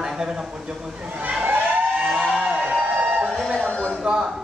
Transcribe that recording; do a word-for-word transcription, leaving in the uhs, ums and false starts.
ไหนใครไปทำบุญยกมือขึ้นมา คนที่ไม่ทำบุญก็